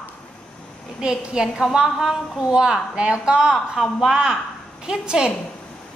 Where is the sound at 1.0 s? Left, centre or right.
Centre.